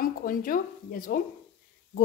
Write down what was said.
ቆንጆ የጾም።